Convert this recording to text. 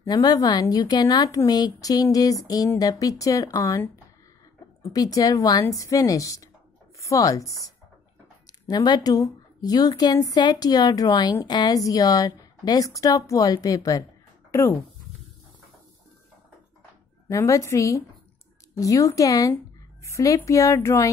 Number 1, you cannot make changes in the picture once finished. False. Number 2, you can set your drawing as your desktop wallpaper. True. Number 3, you can flip your drawing.